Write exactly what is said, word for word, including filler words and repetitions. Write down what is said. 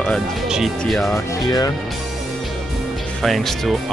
A G T R here, thanks to